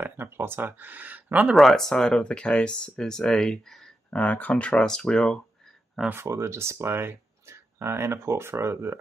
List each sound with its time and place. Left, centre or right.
0.0 s speech: right
1.6 s speech: centre
4.1 s speech: left
4.8 s speech: centre
6.2 s speech: right